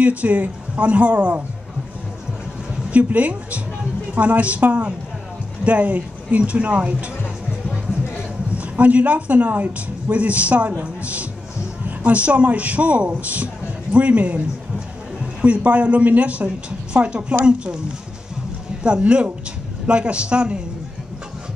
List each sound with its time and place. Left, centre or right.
0.0 s speech: right
2.9 s speech: right
8.5 s speech: right
15.4 s speech: right
18.8 s speech: right